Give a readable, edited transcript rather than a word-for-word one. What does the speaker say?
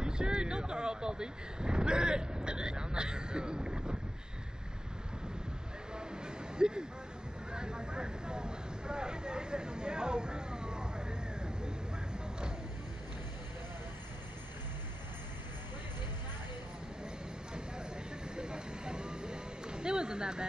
You sure? Don't throw up on me. I'm not gonna throw up. It wasn't that bad.